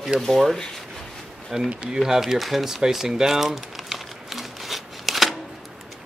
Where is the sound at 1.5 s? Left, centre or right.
Centre.